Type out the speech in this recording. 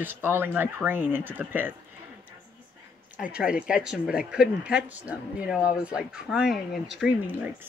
Just falling like rain into the pit. I tried to catch them, but I couldn't catch them. You know, I was like crying and screaming, like,